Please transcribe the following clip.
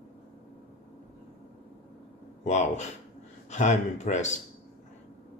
Wow, I'm impressed.